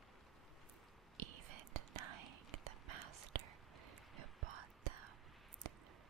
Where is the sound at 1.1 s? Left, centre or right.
Right.